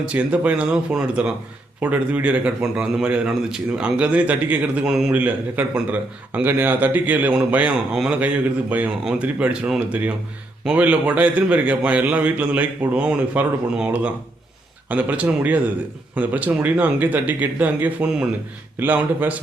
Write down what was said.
எந்த பையனாக இருந்தாலும் ஃபோன் எடுத்துறான், ஃபோட்டோ எடுத்து வீடியோ ரெக்கார்ட் பண்ணுறான். அந்த மாதிரி அது நடந்துச்சு. அங்கேருந்து நீ தட்டி கேட்கறதுக்கு உனக்கு முடியல, ரெக்கார்ட் பண்ணுற. அங்கே நீ தட்டி கேளு, உனக்கு பயம், அவன் மேலே கை வைக்கிறதுக்கு பயம், அவன் திருப்பி அடிச்சிடணும்னு உனக்கு தெரியும். மொபைலில் போட்டால் எத்தனை பேர் கேட்பான், எல்லாம் வீட்டில் இருந்து லைக் போடுவான், உனக்கு ஃபார்வர்டு பண்ணுவான், அவ்வளோதான். அந்த பிரச்சனை முடியாது. அது அந்த பிரச்சனை முடியும்னா அங்கேயே தட்டி கேட்டுட்டு அங்கேயே ஃபோன் பண்ணு, இல்லை அவன்கிட்ட பேச.